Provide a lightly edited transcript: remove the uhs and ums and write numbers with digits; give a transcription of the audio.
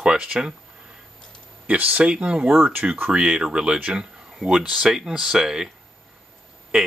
Question: if Satan were to create a religion, would Satan say, A.